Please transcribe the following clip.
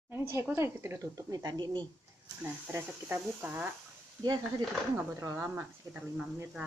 Nah, ini caikoi kan kita udah tutup nih tadi nih. Nah, pada saat kita buka, dia seharusnya ditutup nggak boleh terlalu lama, sekitar 5 menit lah.